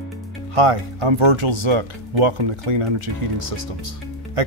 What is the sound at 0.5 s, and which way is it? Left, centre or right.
Speech, right.